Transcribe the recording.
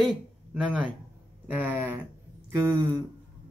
ហ្នឹងហើយ គឺ។